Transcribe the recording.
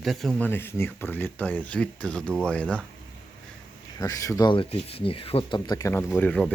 Де це в мене сніг пролітає? Звідти задуває, да? Аж сюди летить сніг. Що там таке на дворі робить?